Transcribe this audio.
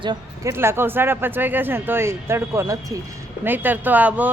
જો કેટલા કહું, 5:30 વાગ્યા છે ને તોય તડકો નથી, નહીતર તો આ.